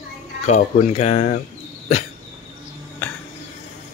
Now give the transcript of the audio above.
ขอบคุณครับ